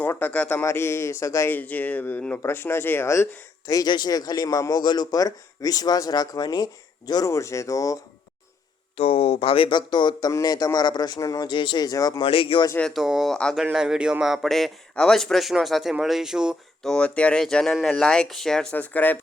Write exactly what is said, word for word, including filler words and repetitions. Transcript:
સો ટકા તમારી સગાઈ જે નો પ્રશ્ન છે એ હલ થઈ જશે. ખાલી મા મોગલ ઉપર વિશ્વાસ રાખવાની જરૂર છે. તો તો ભાવિ ભક્તો, તમને તમારા પ્રશ્નનો જે છે એ જવાબ મળી ગયો છે. તો આગળના વિડીયોમાં આપણે આવા જ પ્રશ્નો સાથે મળીશું. તો અત્યારે ચેનલને like, share, subscribe.